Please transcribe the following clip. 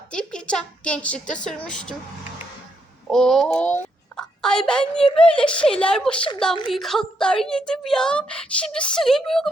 Deyip gideceğim. Gençlikte sürmüştüm. Oo. Ay ben niye böyle şeyler başımdan büyük hatlar yedim ya. Şimdi süremiyorum.